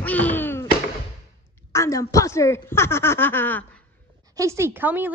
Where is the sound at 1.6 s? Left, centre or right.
Centre.